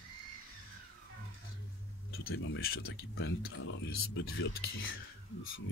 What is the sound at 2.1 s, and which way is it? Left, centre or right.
Speech, left.